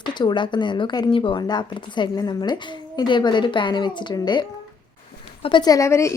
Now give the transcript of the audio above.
ചൂടാക്കുന്നേ ഉള്ളൂ, കരിഞ്ഞു പോകണ്ട. അപ്പുറത്തെ സൈഡിൽ നമ്മൾ ഇതേപോലെ ഒരു പാന് വെച്ചിട്ടുണ്ട്. അപ്പോൾ ചിലവർ